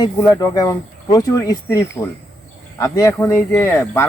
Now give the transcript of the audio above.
অনেকগুলা ডগা এবং প্রচুর স্ত্রী ফুল। আপনি এখন এই যে 12